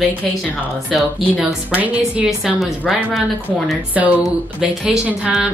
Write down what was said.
Vacation haul. So, you know, spring is here, summer's right around the corner. So vacation time.